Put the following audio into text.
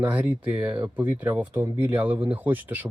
Нагріти повітря в автомобілі, але ви не хочете, щоб